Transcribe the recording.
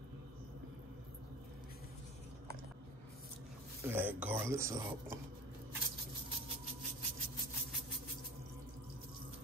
Add garlic salt.